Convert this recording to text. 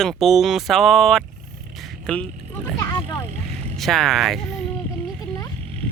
รื่องปรุงซอส มันก็จะอร่อยอะ ใช่ ทำเมนูกันนี้กันนะ